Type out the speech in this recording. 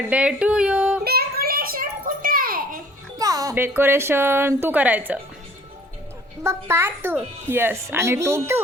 Birthday to you. Decoration कुठे आहे? Decoration तू करायचं. बाप्पा तू. येस, आणि तू? तू.